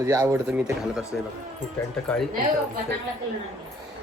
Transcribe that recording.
जे आवडतं मी ते घालत असतोय. बघा, ही पॅन्ट काळी आणि त्यावरती shirt.